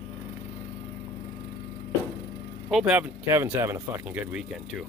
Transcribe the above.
Hope Kevin's having a fucking good weekend too.